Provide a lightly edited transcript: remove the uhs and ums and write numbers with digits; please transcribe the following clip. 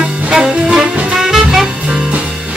(no speech)